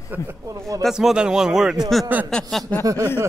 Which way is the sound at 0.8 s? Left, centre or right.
Centre.